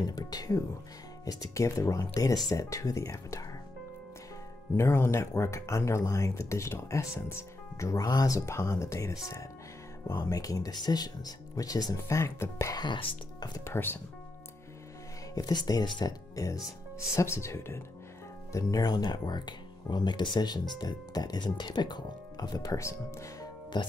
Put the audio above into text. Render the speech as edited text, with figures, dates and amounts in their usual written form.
Number two is to give the wrong data set to the avatar. Neural network underlying the digital essence draws upon the data set while making decisions, which is in fact the past of the person. If this data set is substituted, the neural network will make decisions that isn't typical of the person, thus